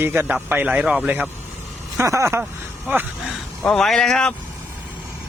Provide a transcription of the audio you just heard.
ก็ดับไปหลายรอบเลยครับ ว่าไหวแล้วครับ